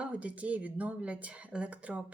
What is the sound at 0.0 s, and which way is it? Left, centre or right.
Speech, right.